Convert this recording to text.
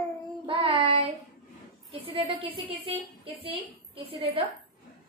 Bye. किसी दे दो, किसी किसी किसी किसी दे दो।